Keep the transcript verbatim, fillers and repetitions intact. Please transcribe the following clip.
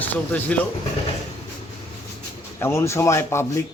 চলতেছিল, এমন সময় পাবলিক।